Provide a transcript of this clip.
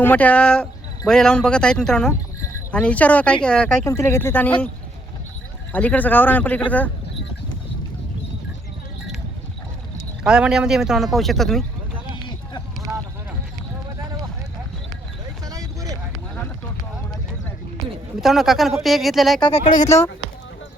मोठ्या बैल लावून बघत आहेत मित्रांनो. आणि विचारू काय काय किमतीला घेतलीत आणि अलीकडचं गावरान आणि पलीकडचं काळ्या मांड्यामध्ये मित्रांनो पाहू शकता तुम्ही. मित्रांनो, काकानं फक्त एक घेतलेला आहे. काका कडे घेतलं हो?